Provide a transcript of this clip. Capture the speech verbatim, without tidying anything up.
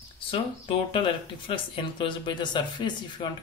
So total electric flux enclosed by the surface, if you want to.